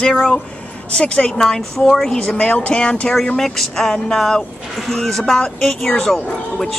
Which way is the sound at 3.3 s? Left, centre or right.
Centre.